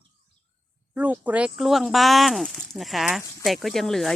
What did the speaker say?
ลูกเล็กร่วงบ้างนะคะ แต่ก็ยังเหลือ